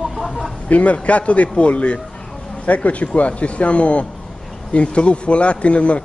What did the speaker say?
Il mercato dei polli. Eccoci qua, ci siamo intrufolati nel mercato.